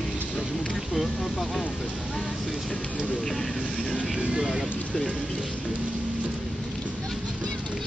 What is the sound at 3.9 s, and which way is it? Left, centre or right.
Speech, right.